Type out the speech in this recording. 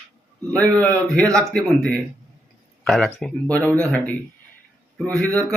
लय हे लागते म्हणते. काय लागते? बनवण्यासाठी प्रोसिजर.